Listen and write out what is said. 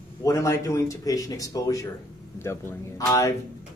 What am I doing to patient exposure? Doubling it. I've